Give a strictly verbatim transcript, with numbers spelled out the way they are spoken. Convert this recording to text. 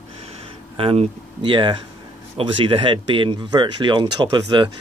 And yeah, obviously the head being virtually on top of the